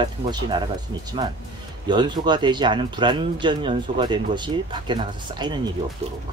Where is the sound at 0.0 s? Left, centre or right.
Centre.